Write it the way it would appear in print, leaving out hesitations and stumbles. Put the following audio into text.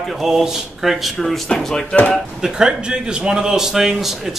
Holes, Kreg screws, things like that. The Kreg jig is one of those things, it's